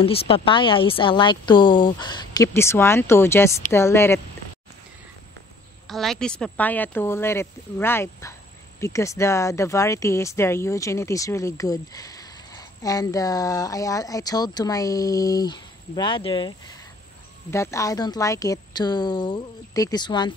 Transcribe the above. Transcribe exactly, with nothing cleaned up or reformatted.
This papaya is, I like to keep this one to just uh, let it. I like this papaya to let it ripe because the, the variety is very huge and it is really good. And uh, I, I told to my brother that I don't like it to take this one.